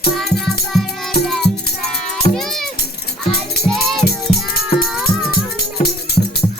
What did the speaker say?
కనబడదన్నారు. హల్లెలూయా.